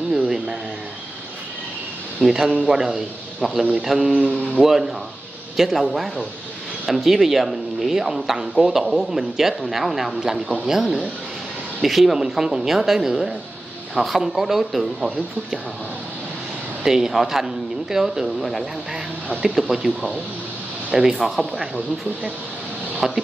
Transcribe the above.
Người mà người thân qua đời hoặc là người thân quên họ, chết lâu quá rồi. Thậm chí bây giờ mình nghĩ ông Tần Cố Tổ của mình chết hồi nào nào mình làm gì còn nhớ nữa. Thì khi mà mình không còn nhớ tới nữa, họ không có đối tượng hồi hướng phước cho họ, thì họ thành những cái đối tượng gọi là lang thang, họ tiếp tục vào chịu khổ. Tại vì họ không có ai hồi hướng phước hết, họ tiếp.